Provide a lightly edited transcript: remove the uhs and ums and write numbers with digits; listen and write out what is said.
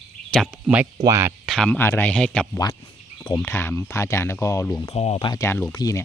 จับไม้กวาดทำอะไรให้กับวัด ผมถามพระอาจารย์แล้วก็หลวงพ่อพระอาจารย์หลวงพี่เนี่ย